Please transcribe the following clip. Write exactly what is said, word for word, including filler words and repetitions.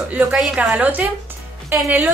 Lo que hay en cada lote. En el